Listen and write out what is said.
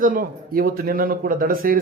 ಇವತ್ತು ನಿನ್ನನ್ನು ಕೂಡ ದಡ ಸೇರಿ.